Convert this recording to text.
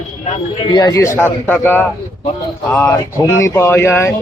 পেঁয়াজি 7 টাকা, আর ঘুগনি পাওয়া যায়।